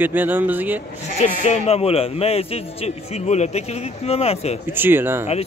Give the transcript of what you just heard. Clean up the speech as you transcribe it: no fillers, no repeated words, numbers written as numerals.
Ketmaydimi bizga? Bitta undan bo'ladi. Nima desangiz, 3 yil bo'ladi kredit nimasi? 3 yil, ha. Hali.